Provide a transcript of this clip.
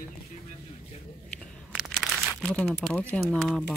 Вот она пародия на.